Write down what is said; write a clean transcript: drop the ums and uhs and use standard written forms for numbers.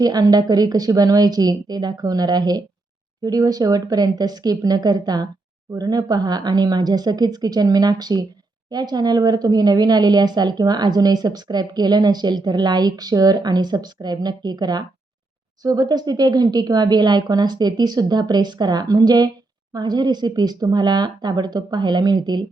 अंडा करी कशी बनवायची ते दाखवणार आहे. व्हिडिओ शेवटपर्यंत स्किप न करता पूर्ण पहा आणि माझ्या सखीच किचन मीनाक्षी या चॅनलवर तुम्ही नवीन आलेले असाल किंवा अजूनही सबस्क्राईब केलं नसेल तर लाईक, शेअर आणि सबस्क्राईब नक्की करा. सोबतच तिथे घंटी किंवा बेल आयकॉन असते तीसुद्धा प्रेस करा, म्हणजे माझ्या रेसिपीज तुम्हाला ताबडतोब पाहायला मिळतील.